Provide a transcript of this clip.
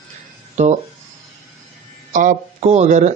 तो आपको अगर